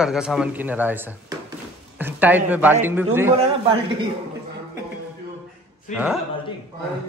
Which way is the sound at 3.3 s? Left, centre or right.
Centre.